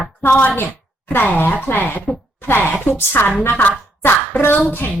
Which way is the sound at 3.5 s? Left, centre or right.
Left.